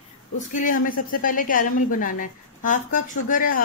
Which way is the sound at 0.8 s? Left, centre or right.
Left.